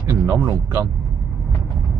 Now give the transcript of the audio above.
Innom Lonkan.